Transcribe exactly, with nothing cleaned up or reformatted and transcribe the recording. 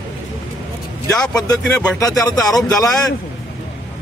ज्या पद्धतीने भ्रष्टाचाराचा आरोप झाला आहे.